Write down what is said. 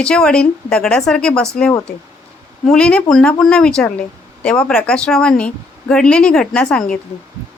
तिचे वडील दगडासारखे बसले होते. मुलीने पुन्हा पुन्हा विचारले तेव्हा प्रकाशरावांनी घडलेली घटना सांगितली.